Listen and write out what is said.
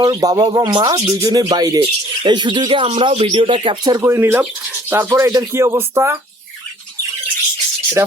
বাবা বা মা দুজনে বাইরে, এই সুযোগে আমরা ভিডিওটা ক্যাপচার করে নিলাম। তারপরে এটার কি অবস্থা, এটা।